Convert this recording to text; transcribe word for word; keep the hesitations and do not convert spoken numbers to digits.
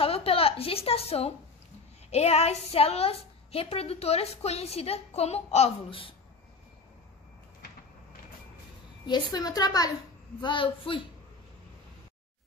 Pela gestação e as células reprodutoras conhecidas como óvulos. E esse foi meu trabalho. Valeu, fui!